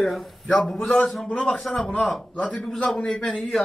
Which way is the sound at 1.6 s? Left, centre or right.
Centre.